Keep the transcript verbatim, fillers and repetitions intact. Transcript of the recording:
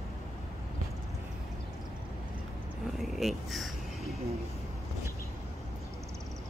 Eight.